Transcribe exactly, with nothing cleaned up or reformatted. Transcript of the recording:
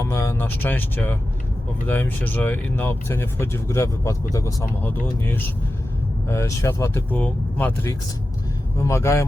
Mamy na szczęście, bo wydaje mi się, że inna opcja nie wchodzi w grę w wypadku tego samochodu niż e, światła typu Matrix. Wymagają.